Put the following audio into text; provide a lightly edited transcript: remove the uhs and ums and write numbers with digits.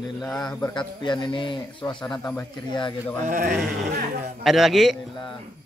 Alhamdulillah, berkat pian ini suasana tambah ceria gitu kan. Ada lagi? Alhamdulillah.